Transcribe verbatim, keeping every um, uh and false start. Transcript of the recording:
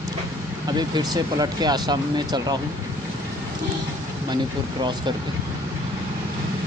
अभी फिर से पलट के आसाम में चल रहा हूँ, मणिपुर क्रॉस करके।